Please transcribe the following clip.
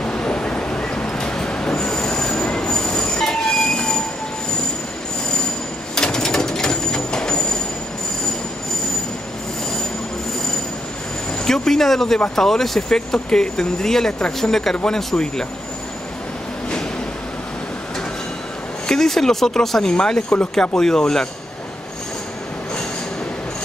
¿Qué opina de los devastadores efectos que tendría la extracción de carbón en su isla? ¿Qué dicen los otros animales con los que ha podido hablar?